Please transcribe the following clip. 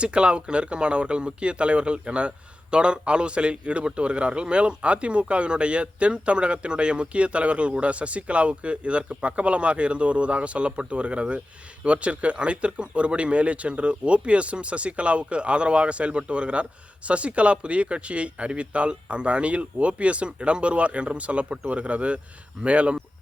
சசிகலாவுக்கு நெருக்கமானவர்கள், முக்கிய தலைவர்கள் என தொடர் ஆலோசனையில் ஈடுபட்டு வருகிறார்கள். மேலும் அதிமுகவினுடைய தென் தமிழகத்தினுடைய முக்கிய தலைவர்கள் கூட சசிகலாவுக்கு இதற்கு பக்கபலமாக இருந்து வருவதாக சொல்லப்பட்டு வருகிறது. இவற்றிற்கு அனைத்திற்கும் ஒருபடி மேலே சென்று ஓபிஎஸும் சசிகலாவுக்கு ஆதரவாக செயல்பட்டு வருகிறார். சசிகலா புதிய கட்சியை அறிவித்தால் அந்த அணியில் ஓபிஎஸும் இடம்பெறுவார் என்றும் சொல்லப்பட்டு வருகிறது. மேலும்